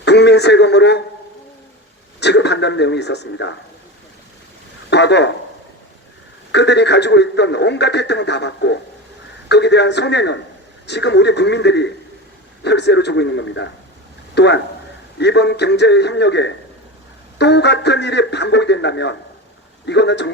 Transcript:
국민 세금으로 지급한다는 내용이 있었습니다. 과거 그들이 가지고 있던 온갖 혜택은 다 받고 거기에 대한 손해는 지금 우리 국민들이 혈세로 주고 있는 겁니다. 또한 이번 경제협력에 또 같은 일이 반복이 된다면 이거는 정말